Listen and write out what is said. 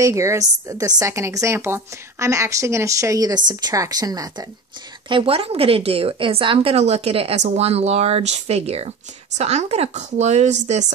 Figure is the second example. I'm actually going to show you the subtraction method. Okay, what I'm going to do is I'm going to look at it as one large figure. So I'm going to close this